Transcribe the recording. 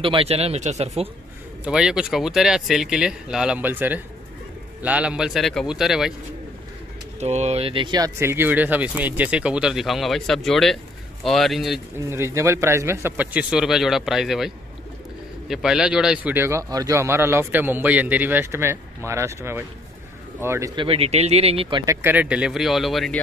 To my channel mister Sarfu. तो भाई ये कुछ कबूतर है आज सेल के लिए, लाल अम्बलसर है, लाल अम्बलसर है कबूतर है भाई। तो ये देखिए आज सेल की वीडियो सब इसमें एक जैसे कबूतर दिखाऊंगा भाई, सब जोड़े और रीजनेबल प्राइस में, सब 2500 रुपये जोड़ा प्राइस है भाई। ये पहला जोड़ा इस वीडियो का। और जो हमारा लॉफ्ट है मुंबई अंधेरी वेस्ट में, महाराष्ट्र में भाई। और डिस्प्ले पे डिटेल दी रहेंगी, कॉन्टैक्ट करें, delivery all over India.